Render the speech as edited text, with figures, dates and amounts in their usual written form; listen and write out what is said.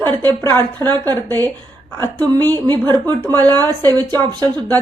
करते, प्रार्थना करते. मी भरपूर तुम्हाला सेवेचे ऑप्शन सुद्धा.